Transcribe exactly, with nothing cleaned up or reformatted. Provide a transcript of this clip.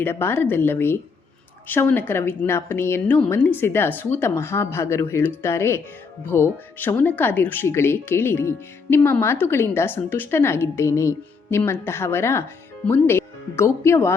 ಇಡಬಾರದಲ್ಲವೇ? ಶೌನಕರ ವಿಜ್ಞಾಪನೆಯನ್ನು ಮನ್ನಿಸಿದ ಸೂತ ಮಹಾಭಾಗರು ಹೇಳುತ್ತಾರೆ, ಭೋ ಶೌನಕಾದಿ ಋಷಿಗಳೇ, ಕೇಳಿರಿ. ನಿಮ್ಮ ಮಾತುಗಳಿಂದ ಸಂತುಷ್ಟನಾಗಿದ್ದೇನೆ. ನಿಮ್ಮಂತಹವರ ಮುಂದೆ ಗೌಪ್ಯವಾ.